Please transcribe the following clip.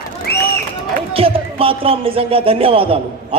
ఐక్యతకు మాత్రం నిజంగా ధన్యవాదాలు.